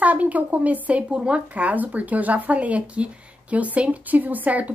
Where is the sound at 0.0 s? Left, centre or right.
Right.